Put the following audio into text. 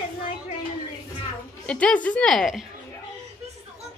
Like we're in a new house. It does, doesn't it?